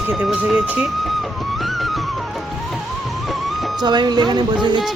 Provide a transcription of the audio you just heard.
খেতে বসে গেছি, সবাই মিলে এখানে বসে গেছি।